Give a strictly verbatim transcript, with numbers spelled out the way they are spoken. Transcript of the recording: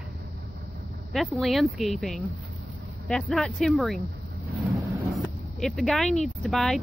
That's landscaping. That's not timbering. If the guy needs to buy